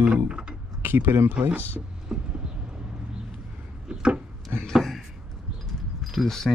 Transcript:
Keep it in place. And then do the same.